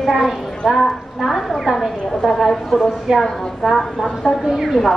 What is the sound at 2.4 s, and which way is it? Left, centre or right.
Speech, centre.